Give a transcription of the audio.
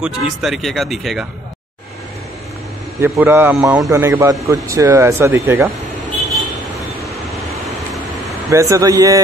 कुछ इस तरीके का दिखेगा। ये पूरा माउंट होने के बाद कुछ ऐसा दिखेगा। वैसे तो ये